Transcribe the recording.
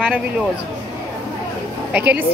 Maravilhoso. É que eles